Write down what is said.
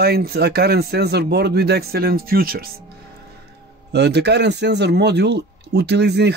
Find a current sensor board with excellent features. The current sensor module utilizing